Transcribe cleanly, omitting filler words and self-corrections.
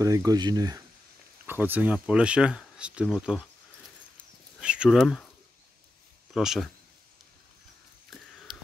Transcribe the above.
Godziny chodzenia po lesie z tym oto szczurem. Proszę.